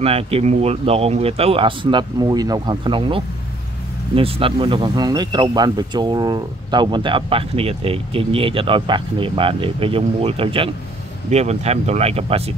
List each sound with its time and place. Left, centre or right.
0.0 s speech: right